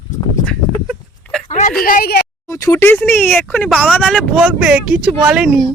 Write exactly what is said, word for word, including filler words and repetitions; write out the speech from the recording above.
আমরা দীঘায় গিয়ে ছুটিস নি, এক্ষুনি বাবা তাহলে বকবে, কিছু বলেনি।